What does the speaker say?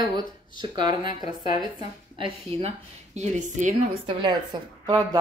Вот шикарная красавица Афина Елисеевна выставляется в продажу.